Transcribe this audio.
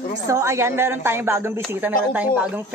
So, ayan, meron tayong bagong bisita, meron tayong bagong